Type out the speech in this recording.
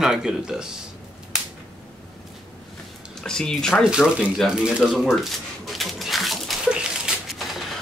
Not good at this. See, you try to throw things at me and it doesn't work.